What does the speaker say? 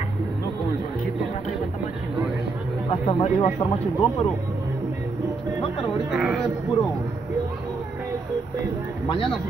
No, con el solecito, Rafa, iba a estar más chingón. Iba a estar más chingón, pero... No, pero ahorita no es puro... Mañana sí.